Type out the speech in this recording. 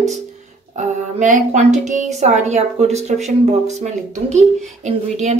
मैं क्वांटिटी सारी आपको डिस्क्रिप्शन बॉक्स में लिख दूंगी, इंग्रेडिएंट्स।